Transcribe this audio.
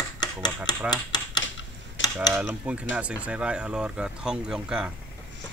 kawa 18. Ka Lympung Khynnah Seiñ Seiñ Raij halor ka thong yong ka